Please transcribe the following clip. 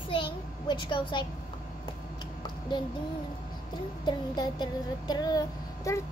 Thing which goes like.